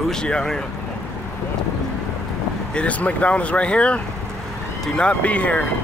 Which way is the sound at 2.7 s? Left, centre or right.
Left.